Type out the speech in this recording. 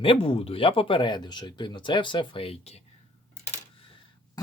Не буду. Я попередив, що відповідно це все фейки.